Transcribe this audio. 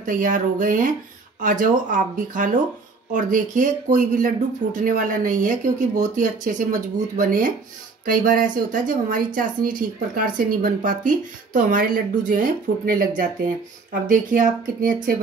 तैयार हो गए हैं। आ जाओ आप भी खा लो। और देखिए कोई भी लड्डू फूटने वाला नहीं है क्योंकि बहुत ही अच्छे से मजबूत बने हैं। कई बार ऐसे होता है जब हमारी चाशनी ठीक प्रकार से नहीं बन पाती तो हमारे लड्डू जो हैं फूटने लग जाते हैं। अब देखिए आप कितने अच्छे।